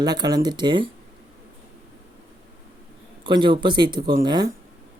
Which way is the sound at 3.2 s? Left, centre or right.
Centre.